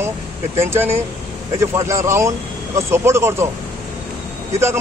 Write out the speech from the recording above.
की तेंच्यांनी हेजे फाटल्यान रावन ताका सपोर्ट करचो. कित्याक?